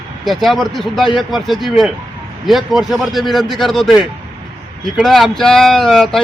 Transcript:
त्याच्यावरती सुद्धा एक वर्षाची वेळ, एक वर्षभर ते विनंती करत होते. इकडं आमच्या ताई.